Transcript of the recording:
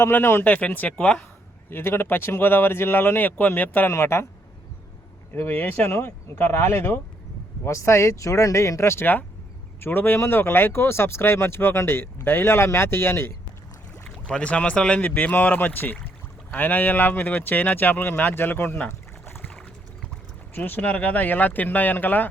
లోనే ఉంటాయి ఫ్రెండ్స్ ఎక్కువ, ఎందుకంటే పశ్చిమ గోదావరి జిల్లాలోనే ఎక్కువ మేపుతారనమాట. ఇది వేసాను, ఇంకా రాలేదు, వస్తాయి చూడండి ఇంట్రెస్ట్గా. చూడబోయే ముందు ఒక లైక్, సబ్స్క్రైబ్ మర్చిపోకండి. డైలీ అలా మ్యాథ్ వేయాలి. 10 సంవత్సరాలైంది భీమవరం వచ్చి, అయినా ఏం లాభం. ఇదిగో చైనా చేపలకి మ్యాచ్ జల్లుకుంటున్నా. చూస్తున్నారు కదా ఎలా తింటున్నా వెనకాల.